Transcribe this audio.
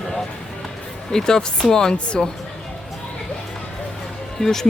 I to w słońcu. Już.